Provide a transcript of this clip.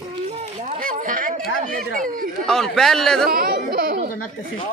అవును, పేరు లేదు.